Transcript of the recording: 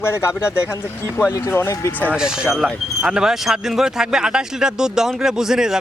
গাভীটা দেখান যে কি কোয়ালিটির, অনেক বিগ সাইজের একটা মাশাআল্লাহ। আপনি ভাই 7 দিন ধরে থাকবে, 28 লিটার দুধ দহন করে বুঝে নিয়ে যাবে।